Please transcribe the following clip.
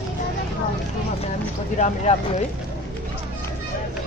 कति राम्रो राम्रो है।